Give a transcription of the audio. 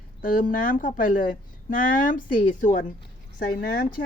เติมน้ำเข้าไปเลย น้ำ4ส่วน ใส่น้ำแช่